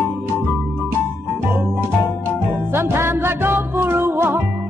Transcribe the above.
Sometimes I go for a walk.